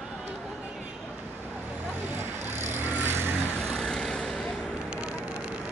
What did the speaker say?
(no speech)